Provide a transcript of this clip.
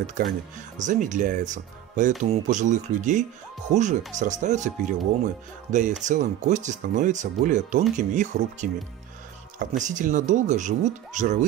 Ткани замедляется, поэтому у пожилых людей хуже срастаются переломы, да и в целом кости становятся более тонкими и хрупкими. Относительно долго живут жировые.